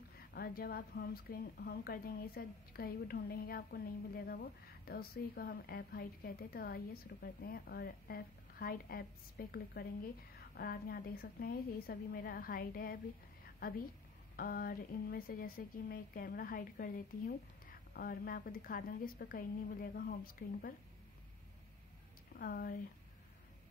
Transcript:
और जब आप home screen home कर देंगे, इसे कहीं भी ढूंढेंगे आपको नहीं मिलेगा वो, तो उसी को हम ऐप हाइड कहते हैं। तो आइए शुरू करते हैं और app hide apps पे क्लिक करेंगे और आप यहाँ देख सकते हैं ये सभी मेरा हाइड है अभी। और इनमें से जैसे कि मैं कैमरा हाइड कर देती हूँ और मैं आपको दिखा दूँगी, इस पर कहीं नहीं मिलेगा होम स्क्रीन पर। और।